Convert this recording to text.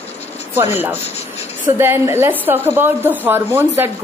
Fall in love. So then let's talk about the hormones that